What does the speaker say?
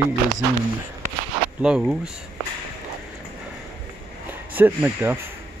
He is in Lowe's. Sit, McDuff.